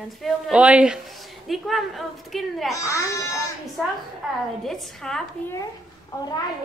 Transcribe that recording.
Aan het filmen. Hoi. Die kwam op de kinderij aan en die zag dit schaap hier al raar.